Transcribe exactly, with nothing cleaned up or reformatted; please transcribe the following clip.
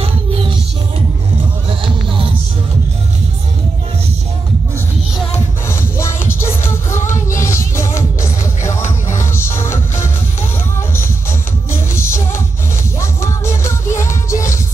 Mnie się, ode mnie się. Zbierasz się, myślisz, że ja jeszcze spokojnie śpię. Spokojnie śpię. Lecz mylisz się, jak łamie powiedzieć.